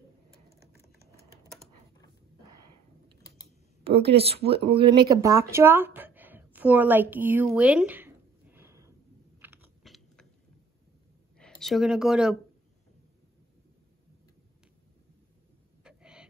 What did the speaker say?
We're gonna make a backdrop for like you win. So we're gonna go to